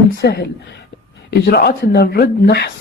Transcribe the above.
سهل. إجراءات إن نرد نحصل.